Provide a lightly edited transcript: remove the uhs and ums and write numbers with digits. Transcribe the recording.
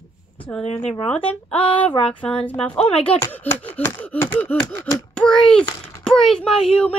So is there anything wrong with him? Rock fell in his mouth. Oh my god! Breathe! Breathe, my human!